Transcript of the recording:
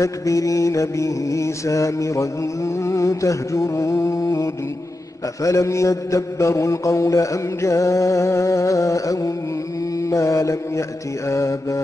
مستكبرين به سامرا تهجرون. أفلم يدبروا القول أم جاءهم ما لم يأت آباءهم.